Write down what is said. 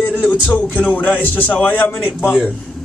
The little talk and all that. It's just how I am, innit? But